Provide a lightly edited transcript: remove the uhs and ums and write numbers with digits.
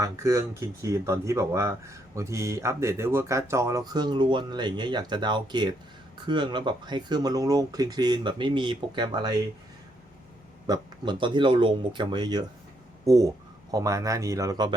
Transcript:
างเครื่อง clean ๆตอนที่แบบว่าบางทีอัปเดต driver การ์ดจอแล้วเครื่องรวนอะไรอย่างเงี้ยอยากจะ downgrade เครื่องแล้วแบบให้เครื่องมันโล่งๆ clean ๆแบบไม่มีโปรแกรมอะไร แบบเหมือนตอนที่เราลงโปรแกรมไว้เยอะๆโอ้พอมาหน้านี้แล้วก็แบบ